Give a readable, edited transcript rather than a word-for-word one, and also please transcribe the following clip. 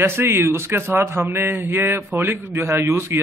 जैसे ही उसके साथ हमने ये फोलिक जो है यूज़ किया।